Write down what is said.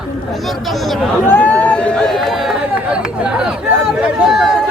300 റുപ്യ, 300.